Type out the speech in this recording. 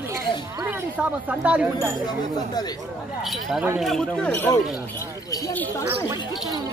புடியடி சாபம் சண்டாளி. என் தந்தை.